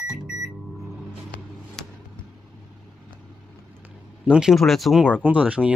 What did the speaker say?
能听出来磁控管工作的声音。